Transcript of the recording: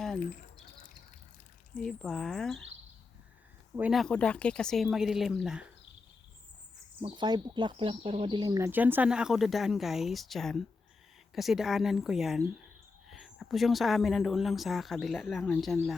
Yan. Diba? Uwi na ako daki kasi magdilim na. Mag 5 o'clock pa lang pero madilim na. Diyan sana ako dadaan, guys. Diyan. Kasi daanan ko yan. Tapos yung sa amin nandoon lang sa kabila lang. Nandyan lang.